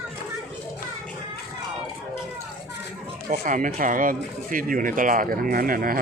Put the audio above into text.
พ่อค้าแม่ค้าก็ที่อยู่ในตลาดกันทั้งนั้นนะฮะ